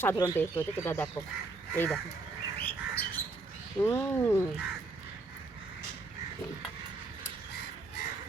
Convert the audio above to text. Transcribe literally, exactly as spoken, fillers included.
সাধারণ টেস্ট হয়েছে, সেটা দেখো, এই দেখো। হুম।